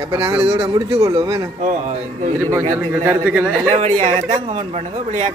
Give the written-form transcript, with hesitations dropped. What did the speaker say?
அப்போ நாங்கள் இதோட முடிச்சு கொள்வோம். என்ன திரும்ப சொல்லுங்க கருத்துக்களை. நல்லபடியாகத்தான் கமெண்ட் பண்ணுங்க. பிள்ளையா.